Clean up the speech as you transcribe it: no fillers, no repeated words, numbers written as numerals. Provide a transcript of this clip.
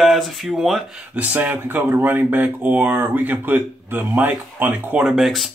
Guys, if you want, the Sam can cover the running back, or we can put the Mike on the quarterback.